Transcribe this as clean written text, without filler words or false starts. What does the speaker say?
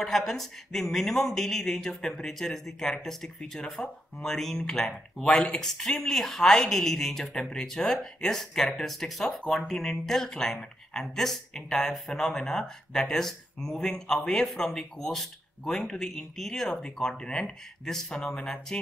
What happens? The minimum daily range of temperature is the characteristic feature of a marine climate, while extremely high daily range of temperature is characteristics of continental climate. And this entire phenomena, that is moving away from the coast, going to the interior of the continent, this phenomena